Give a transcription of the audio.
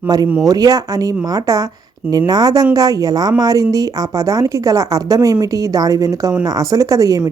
మరి మోర్యా అని మాట నినాదంగా ఎలా మారింది? ఆ పదానికి గల అర్థమేమిటి? దాని వెనుక ఉన్న అసలు కథ ఏమిటి?